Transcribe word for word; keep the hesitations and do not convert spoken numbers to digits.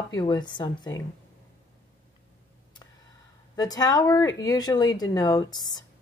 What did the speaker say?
You with something. The Tower usually denotes